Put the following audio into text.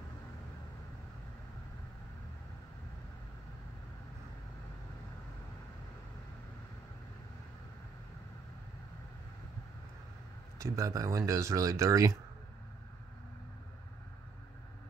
Too bad my window's really dirty.